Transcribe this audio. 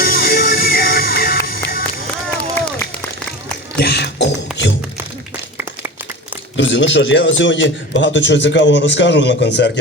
Дякую. Друзі, ну що ж, я вам сьогодні багато чого цікавого розкажу на концерті.